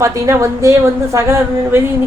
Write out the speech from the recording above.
பார்த்தீங்கன்னா வந்தே வந்து சகல வெளியே.